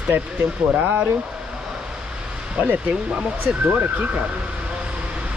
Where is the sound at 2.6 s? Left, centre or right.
Right.